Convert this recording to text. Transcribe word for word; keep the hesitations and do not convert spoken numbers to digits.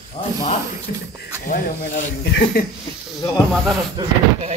আমার মাথা নষ্ট।